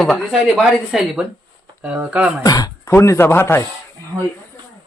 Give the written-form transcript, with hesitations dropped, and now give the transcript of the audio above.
दिसायली भारी दिसायली, पण कळा नाही. फोडणीचा भात आहे. होय.